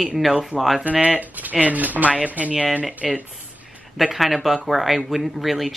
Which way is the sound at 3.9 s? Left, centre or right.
Centre.